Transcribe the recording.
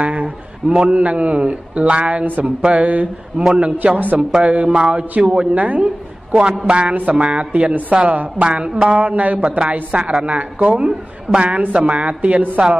មុននឹងឡើងសំពៅ មុននឹងចុះសំពៅមកជួញហ្នឹង គាត់បានសមាទានសិល បានដល់នៅបត្រៃសរណគម បានសមាទានសិល។